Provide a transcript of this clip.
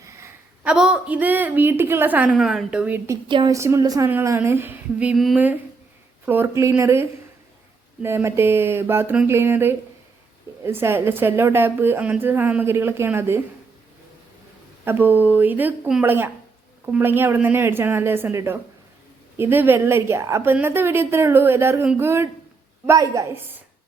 അപ്പോൾ ഇത് വീട്ടിലേക്കുള്ള സാധനങ്ങളാണ് കേട്ടോ. വീട്ടിലേക്ക് ആവശ്യമുള്ള സാധനങ്ങളാണ്. Vim, floor cleaner, മറ്റേ bathroom cleaner, Cello tap, അങ്ങനത്തെ സാമഗ്രികളൊക്കെയാണത്. അപ്പോൾ ഇത് കുമ്പളങ്ങ. കുമ്പളങ്ങ അവിടെ നിന്ന് തന്നെ മേടിച്ചാണ്. നല്ല രസമുണ്ട് കേട്ടോ. ഇത് വെള്ളരിക്ക. അപ്പോൾ ഇന്നത്തെ വീഡിയോ ഇത്രയേ ഉള്ളൂ. എല്ലാവർക്കും good bye guys.